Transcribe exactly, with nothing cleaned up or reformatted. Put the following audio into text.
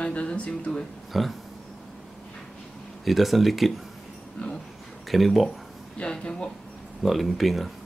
It doesn't seem to eh. Huh? He doesn't lick it. No. Can he walk? Yeah, he can walk. Not limping. Ah.